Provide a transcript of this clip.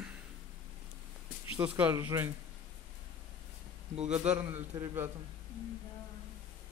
Что скажешь, Жень? Благодарна ли ты ребятам? Да.